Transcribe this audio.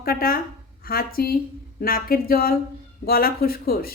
কাটা, হাঁচি, নাকের জল, গলা খুসখুস।